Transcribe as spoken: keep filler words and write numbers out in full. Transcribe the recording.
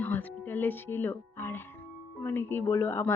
হসপিটালে ছিল, আর মানে কি বলবো, আমার।